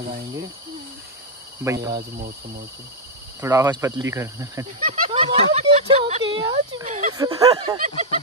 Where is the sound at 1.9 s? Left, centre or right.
Right.